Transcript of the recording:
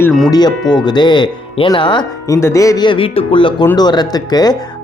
முடிய போகுது. ஏன்னா இந்த தேவியை வீட்டுக்குள்ளே கொண்டு வர்றதுக்கு